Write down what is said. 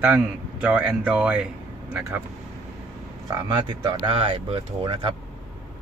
ตั้งจอ Android นะครับ สามารถติดต่อได้เบอร์โทรนะครับ